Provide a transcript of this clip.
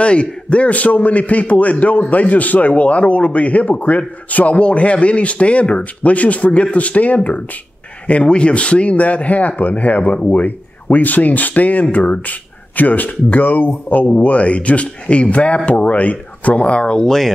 There are so many people that don't, they just say, well, I don't want to be a hypocrite, so I won't have any standards. Let's just forget the standards. And we have seen that happen, haven't we? We've seen standards just go away, just evaporate from our land.